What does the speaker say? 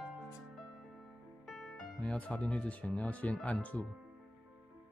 我们要插进去之前，要先按住。